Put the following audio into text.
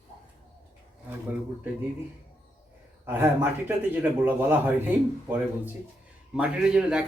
একবার উপরটা দিয়ে দিই। আর হ্যাঁ, মাটিটাতে যেটা বলা হয়নি, পরে বলছি। মাটিটা যেটা দেখা।